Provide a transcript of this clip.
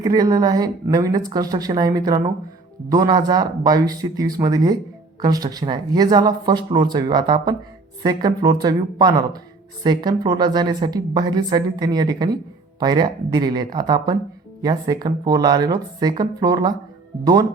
केलेलं आहे. नवीनच कन्स्ट्रक्शन आहे मित्रांनो. 2022 ते 23मधील हे कन्स्ट्रक्शन आहे. हे झाला फर्स्ट फ्लोअरचा व्ह्यू. आता आपण सेकंड फ्लोअरचा व्ह्यू पाहणार आहोत. सेकंड फ्लोअरला जाण्यासाठी बाहेरील साईडने त्यांनी या ठिकाणी पायऱ्या दिलेल्या आहेत. आता आपण या सेकंड फ्लोअरला आलेलो आहोत. सेकंड फ्लोअरला दोन.